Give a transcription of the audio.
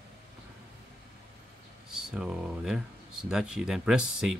So there, Sudachi, then press save.